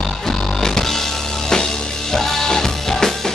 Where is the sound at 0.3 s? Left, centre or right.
Centre.